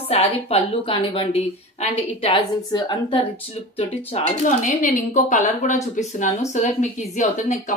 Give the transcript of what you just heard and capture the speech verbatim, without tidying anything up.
శారీ పళ్ళు కానివ్వండి అండ్ ఈ టాజిల్స్ అంత రిచ్ లుక్ తోటి చాలానే. నేను ఇంకో కలర్ కూడా చూపిస్తున్నాను, సో that మీకు ఈజీ అవుతుంది. నేను.